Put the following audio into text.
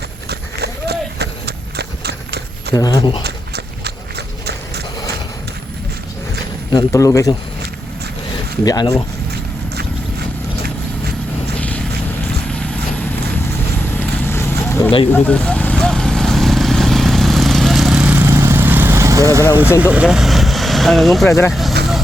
Yan. Yan tulo guys oh. Biyaan ako. Ang layo dito. Tara, tara, unsundok, tara. Ang ngumpra, tara.